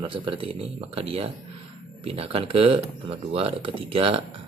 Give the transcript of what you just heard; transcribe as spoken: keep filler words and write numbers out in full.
Seperti ini, maka dia pindahkan ke nomor dua, ketiga.